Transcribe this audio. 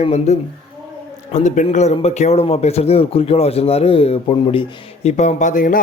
வந்து பெண்களை ரொம்ப கேவலமாக பேசுகிறதே ஒரு குறிக்கோளாக வச்சுருந்தார் பொன்முடி. இப்போ பார்த்தீங்கன்னா.